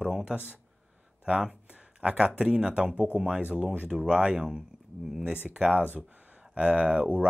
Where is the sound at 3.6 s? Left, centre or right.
Right.